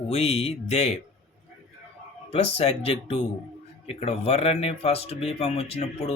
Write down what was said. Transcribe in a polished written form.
We, they plus adjective. ఇక్కడ వర్ అనే past be form వచ్చినప్పుడు.